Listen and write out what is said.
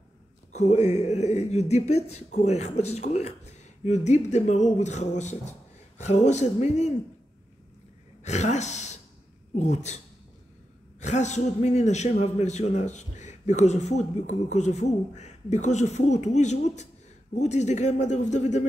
You dip it, korech. What is korech? You dip the maror with charoset. Charoset meaning chas root. Chas root meaning Hashem have mercy on us. Because of food, because of who? Because of Ruth. Who is Ruth? Ruth is the grandmother of David.